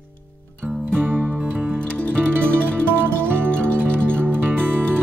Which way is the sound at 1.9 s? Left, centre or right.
Left.